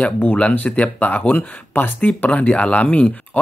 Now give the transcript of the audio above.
Bulan, setiap tahun pasti pernah dialami.